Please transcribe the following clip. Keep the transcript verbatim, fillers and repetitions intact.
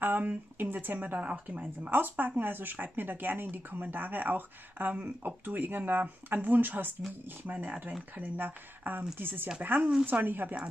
Ähm, im Dezember dann auch gemeinsam auspacken. Also schreib mir da gerne in die Kommentare auch, ähm, ob du irgendeinen Wunsch hast, wie ich meine Adventkalender ähm, dieses Jahr behandeln soll. Ich habe ja auch